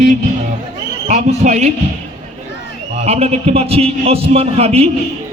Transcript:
আবু সাইদ, আমরা দেখতে পাচ্ছি ওসমান হাদি।